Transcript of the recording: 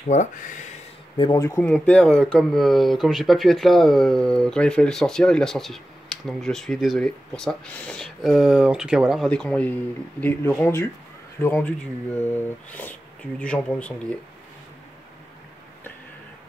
Voilà. Mais bon, du coup, mon père, comme j'ai pas pu être là quand il fallait le sortir, il l'a sorti. Donc je suis désolé pour ça. En tout cas, voilà, regardez comment il est le rendu du jambon du sanglier.